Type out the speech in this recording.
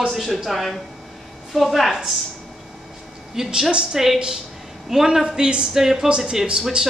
Position time. For that, you just take one of these diapositives, which